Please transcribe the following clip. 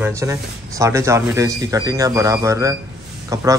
Mention है। 4.5 metre इसकी cutting है, बराबर है कपड़ा।